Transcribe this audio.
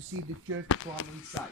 See the church from inside.